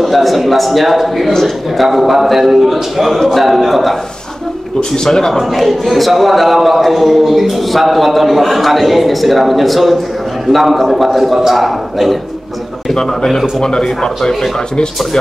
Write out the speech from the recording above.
Dan 11-nya kabupaten dan kota. Untuk sisanya kapan? Insya Allah dalam waktu 1 atau 2 pekan ini segera menyusul 6 kabupaten kota lainnya. Dengan adanya dukungan dari Partai PKS ini seperti